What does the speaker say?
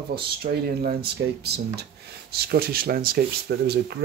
Australian landscapes and Scottish landscapes, but there was a